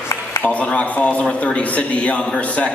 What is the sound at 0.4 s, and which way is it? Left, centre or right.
A man's voice, left.